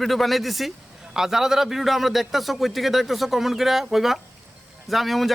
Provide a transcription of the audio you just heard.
Video বানিয়ে দিছি। আর যারা যারা ভিডিওটা আমরা দেখতেছো, কই থেকে দেখতেছো, কমেন্ট করে কইবা যে আমি এমন।